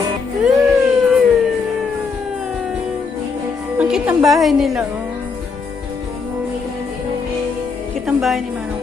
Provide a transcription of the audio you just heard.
Ang cute ng bahay nila, oh. Cute ng bahay ni Manong.